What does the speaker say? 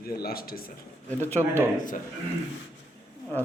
যে লাস্টে স্যার। এটা 14। স্যার।